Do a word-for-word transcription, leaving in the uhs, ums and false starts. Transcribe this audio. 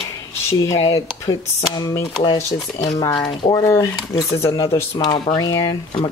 She had put some mink lashes in my order. This is another small brand. I'm gonna